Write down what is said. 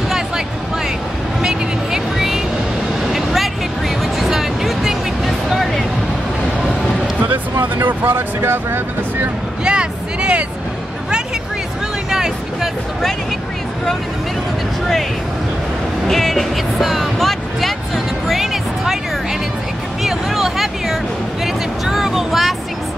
You guys like to play. We make it in hickory and red hickory, which is a new thing we just started. So this is one of the newer products you guys are having this year? Yes, it is. The red hickory is really nice because the red hickory is grown in the middle of the tree. And it's a lot denser, the grain is tighter, and it can be a little heavier, but it's a durable, lasting